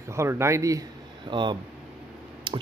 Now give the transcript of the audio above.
190, which